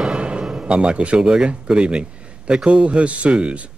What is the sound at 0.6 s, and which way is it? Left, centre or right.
A man's voice, right.